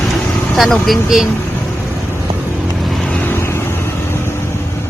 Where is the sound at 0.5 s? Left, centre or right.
Centre.